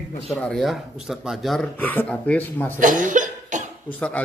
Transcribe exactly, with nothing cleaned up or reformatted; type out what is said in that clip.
Mister Arya, Ustadz Fajar, Ustadz Hafiz, Mas Ri, Ustadz.